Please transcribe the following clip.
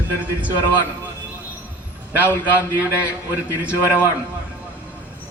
ഒരു തിരിച്ചുവരവാണ്, രാഹുൽ ഗാന്ധിയുടെ ഒരു തിരിച്ചുവരവാണ്.